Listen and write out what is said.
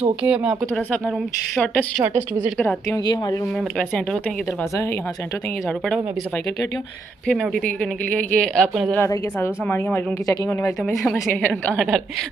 Okay, मैं आपको थोड़ा सा अपना room shortest visit कराती हूँ। ये हमारे रूम में मतलब ऐसे एंटर होते हैं, ये दरवाज़ा है, यहाँ से एंटर होते हैं, ये झाड़ू पड़ा हुआ, मैं अभी सफाई करके हटी हूँ। फिर मैं उठी थी करने के लिए। ये आपको नज़र आ रहा है ये साजो सामान, ये हमारे रूम की चेकिंग होने वाली थी, मैं समझ गई यार कहाँ डाल।